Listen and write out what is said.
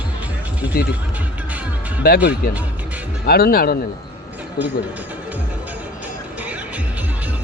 ఇటు ఇటు బ్యాగ్ కొడికాను. ఆడున్నా ఆడున్నా కుడి కొడి.